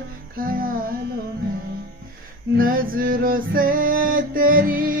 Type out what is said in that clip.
ख्यालों में, नजरों से तेरी।